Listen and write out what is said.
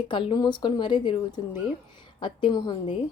కళ్ళు మూసుకొని మరీ తిరుగుతుంది అత్తి మొహంది.